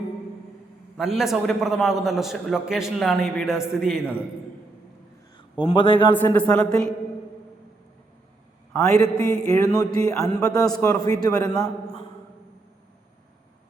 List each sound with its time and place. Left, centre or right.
0.9 s a man's voice: centre
5.5 s a man's voice: left
6.1 s a man's voice: centre
8.8 s speech: centre
10.6 s a man's voice: centre
10.8 s speech: centre